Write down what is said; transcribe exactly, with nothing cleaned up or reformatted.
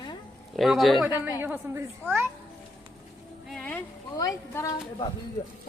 এই যে। ওই।